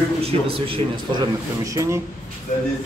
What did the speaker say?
Щит освещения служебных помещений.